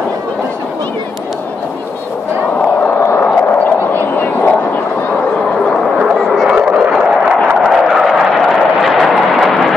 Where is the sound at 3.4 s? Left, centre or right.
Left.